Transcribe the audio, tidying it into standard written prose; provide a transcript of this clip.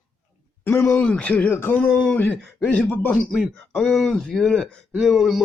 Merhaba arkadaşlar, kanalıma hoş geldiniz. Neyse bakmayın. Ananız göre.